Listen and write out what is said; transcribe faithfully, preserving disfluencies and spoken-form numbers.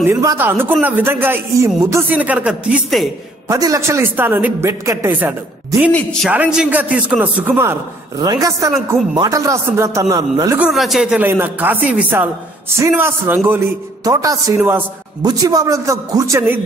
నిర్మాత అనుకున్న విధంగా ఈ ముద్దు సీన్ కనుక తీస్తే పది లక్షలు ఇస్తానని బెట్ కట్టేశాడు. దీన్ని ఛాలెంజింగ్ గా తీసుకున్న సుకుమార్ రంగస్థలంకు మాటలు రాస్తున్న తన నలుగురు రచయితలైన కాశీ విశాల్, శ్రీనివాస్ రంగోలి, తోటా శ్రీనివాస్, బుచ్చిబాబులతో కూర్చొని.